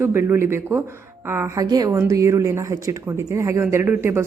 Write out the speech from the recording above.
ಬೆಳ್ಳುಳ್ಳಿ ಬೇಕು. ಹಾಗೆ ಒಂದು ಈರುಳ್ಳಿನ ಹೆಚ್ಚಿಟ್ಕೊಂಡಿದ್ದೀನಿ. ಹಾಗೆ ಒಂದೆರಡು ಟೇಬಲ್.